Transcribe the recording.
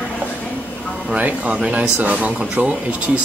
Alright, very nice volume control, HT.